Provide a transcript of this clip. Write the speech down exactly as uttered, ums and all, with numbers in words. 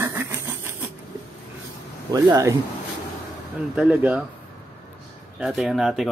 Wala eh. Ano talaga? Kaya tingnan natin.